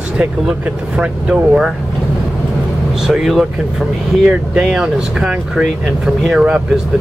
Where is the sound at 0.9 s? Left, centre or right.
Centre.